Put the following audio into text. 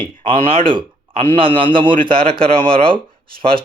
ఆనాడు అన్న నందమూరి తారక రామారావు స్పష్టం.